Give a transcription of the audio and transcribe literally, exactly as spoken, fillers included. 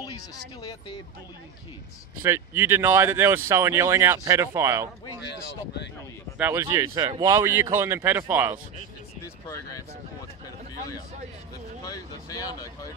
Bullies are still out there bullying kids. So you deny that there was someone yelling out pedophile? We're here to stop the bullying. That was you, sir. Why were you calling them pedophiles? It's, this program supports pedophilia. The, co- the founder, co